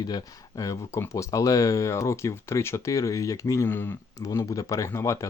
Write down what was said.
Піде в компост. Але років 3-4, як мінімум, воно буде перегнивати.